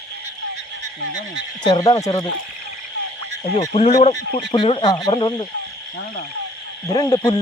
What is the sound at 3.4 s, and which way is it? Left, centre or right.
Speech, left.